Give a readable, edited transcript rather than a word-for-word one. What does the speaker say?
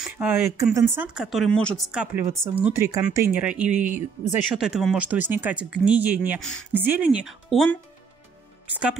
Конденсат, который может скапливаться внутри контейнера и за счет этого может возникать гниение зелени, он скапливается.